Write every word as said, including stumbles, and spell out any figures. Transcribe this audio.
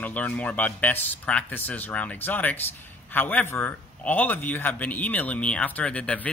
To learn more about best practices around exotics. However, all of you have been emailing me after I did that video.